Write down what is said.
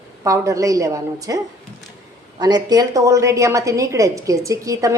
Powder લઈ લેવાનો છે. અને તેલ તો ઓલરેડી આમાંથી નીકળે જ કે ચીક્કી તમે.